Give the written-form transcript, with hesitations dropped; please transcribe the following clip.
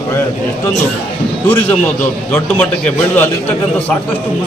ಎಷ್ಟೊಂದು ಟೂರಿಸಮ್ ದೊಡ್ಡ ಮಟ್ಟಕ್ಕೆ ಬೆಳೆದು ಅಲ್ಲಿರ್ತಕ್ಕಂಥ ಸಾಕಷ್ಟು.